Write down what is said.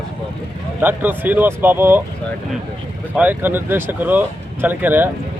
Doctor Srinivas Babu, ಸಹಾಯಕ ನಿರ್ದೇಶಕರು, ಚಳ್ಳಕೆರೆ.